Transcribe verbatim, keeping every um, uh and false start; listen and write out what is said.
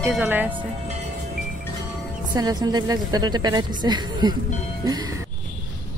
জ্বলাই আছে, চেণ্ডেল চেণ্ডেলবিলাক য'তে ত'তে পেলাই থৈছে।